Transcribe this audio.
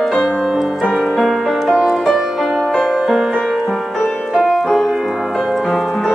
(no speech)